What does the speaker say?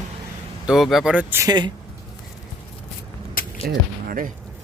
তো ব্যাপার হচ্ছে, আরে।